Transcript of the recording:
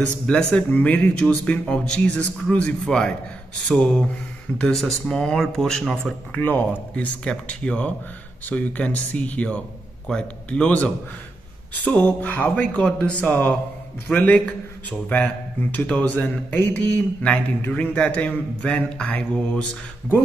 This Blessed Mary Jospin of Jesus Crucified. So this a small portion of her cloth is kept here. So you can see here quite closer. So how I got this relic? So when in 2018-19, during that time when I was going